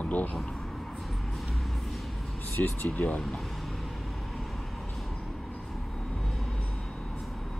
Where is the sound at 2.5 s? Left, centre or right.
Left.